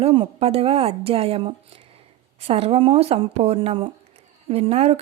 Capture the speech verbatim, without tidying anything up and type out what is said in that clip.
ముప్పదవ అధ్యాయము. సర్వము సంపూర్ణము. విన్నారు.